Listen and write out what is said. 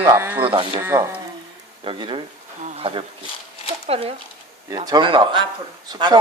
앞으로 당겨서 여기를 가볍게. 똑바로요? 예, 정 앞, 앞으로. 수평.